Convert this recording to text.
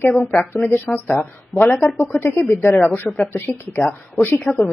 এবং প্রাক্তনীদের সংস্থা বলাকার পক্ষ থেকে বিদ্যালয়ের অবসরপ্রাপ্ত শিক্ষিকা ও শিক্ষাকর্মী।